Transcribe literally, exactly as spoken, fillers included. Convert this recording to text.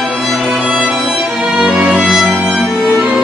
(no speech)